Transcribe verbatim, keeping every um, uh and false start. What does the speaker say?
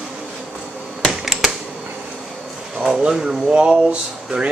All aluminum walls. They're